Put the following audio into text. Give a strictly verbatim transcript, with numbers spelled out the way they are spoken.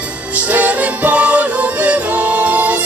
W szczerym polu wyrosła.